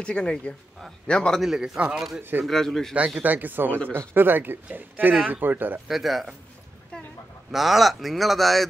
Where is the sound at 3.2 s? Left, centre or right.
Right.